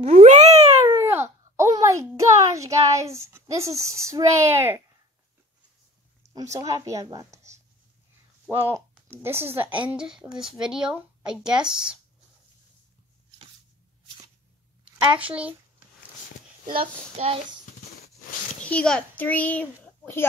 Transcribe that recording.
Rare! Oh my gosh, guys. This is rare. I'm so happy I bought this. Well, this is the end of this video, I guess. Actually, look, guys. He got three.